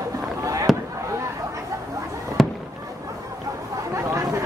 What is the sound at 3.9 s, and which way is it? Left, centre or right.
Chatter, right.